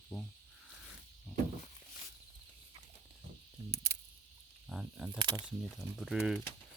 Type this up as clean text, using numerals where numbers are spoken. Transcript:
좀 안타깝습니다. 물을.